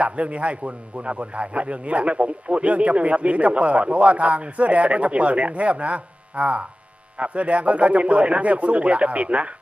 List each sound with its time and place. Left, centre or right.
0.0 s a man's voice: right